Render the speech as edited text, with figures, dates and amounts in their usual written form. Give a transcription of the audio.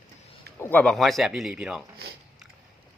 ก้อยบักหอยแซ่บอีหลีพี่น้อง